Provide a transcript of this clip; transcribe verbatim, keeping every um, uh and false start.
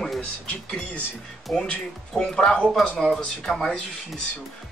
Esse, de crise, onde comprar roupas novas fica mais difícil.